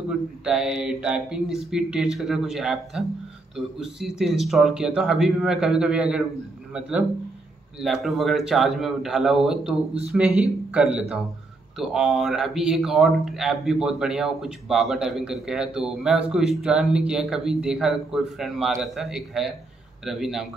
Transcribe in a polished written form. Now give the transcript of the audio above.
Typing speed test करके कुछ app था, तो उसी से इंस्टॉल किया था। अभी भी मैं कभी कभी अगर मतलब लैपटॉप वगैरह चार्ज में डाला हुआ तो उसमें ही कर लेता हूँ। तो और अभी एक और ऐप भी बहुत बढ़िया, वो कुछ बाबा टाइपिंग करके है, तो मैं उसको इंस्टॉल नहीं किया, कभी देखा कोई फ्रेंड मार रहा था, एक है रवि नाम का।